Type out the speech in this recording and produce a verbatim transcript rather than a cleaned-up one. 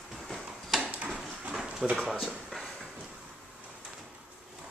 With a closet.